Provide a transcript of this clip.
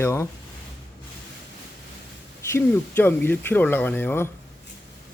16.1km 올라가네요.